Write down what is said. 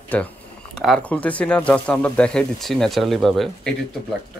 আর খুলতেছি না, জাস্ট আমরা দেখাই দিচ্ছি ন্যাচারালি ভাবে। এটাই তো ব্ল্যাকটা।